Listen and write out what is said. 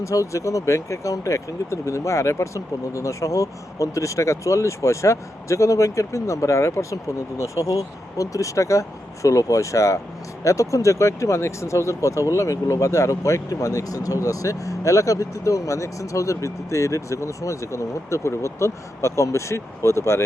House যে কোনো bank অ্যাকাউন্টে 1 রিঙ্গিতের বিনিময়ে 2.5% প্রণোদনা সহ 29 টাকা 44 পয়সা। যে কোনো ব্যাংকের পিন নাম্বারে 2.5% প্রণোদনা সহ 29 টাকা 16 পয়সা। এতক্ষণ যে কয়েকটি মানি এক্সচেঞ্জ হাউসের কথা বললাম, এগুলো বাদে আরও কয়েকটি money exchange house আছে। এলাকা ভিত্তিতে এবং মানি এক্সচেঞ্জ হাউসের ভিত্তিতে এই রেট যে কোনো সময় যে কোনো মুহূর্তে পরিবর্তন বা কম বেশি হতে পারে।